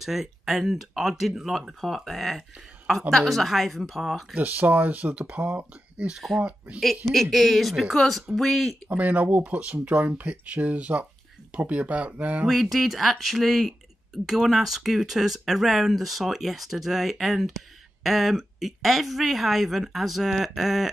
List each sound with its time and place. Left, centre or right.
0.0 s speech: centre
4.3 s speech: right
6.1 s speech: centre
8.8 s speech: right
12.4 s speech: centre